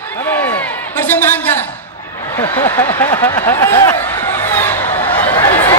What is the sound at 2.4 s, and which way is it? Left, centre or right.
Speech, centre.